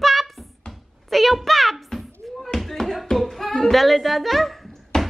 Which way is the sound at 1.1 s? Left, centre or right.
Centre.